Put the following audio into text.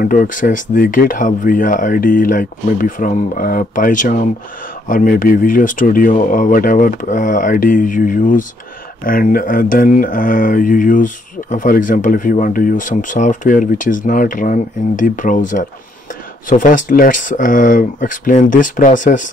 To access the GitHub via IDE, like maybe from PyCharm or maybe Visual Studio or whatever IDE you use, and then you use, for example, if you want to use some software which is not run in the browser. So first let's explain this process.